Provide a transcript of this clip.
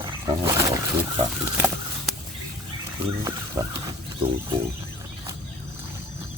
แล้วเราก็ออกหูขาด ขาดตรงโป่ง